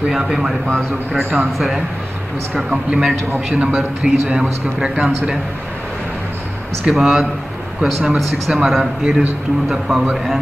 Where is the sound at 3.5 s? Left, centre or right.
Right.